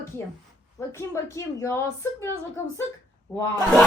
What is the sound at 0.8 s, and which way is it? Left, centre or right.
A woman's voice, centre.